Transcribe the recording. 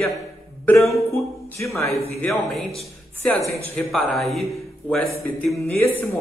Branco demais. E realmente, se a gente reparar aí, o SBT nesse